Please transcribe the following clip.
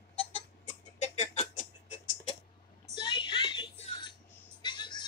Soy Alison.